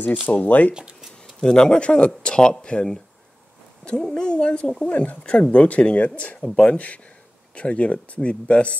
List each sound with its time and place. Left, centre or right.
0.3 s speech: left
1.2 s speech: centre